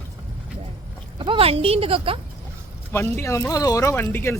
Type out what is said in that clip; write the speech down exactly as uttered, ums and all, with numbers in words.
അപ്പൊ വണ്ടീന്റെ ഇതൊക്കെ? വണ്ടി നമ്മളത് ഓരോ വണ്ടിക്ക്.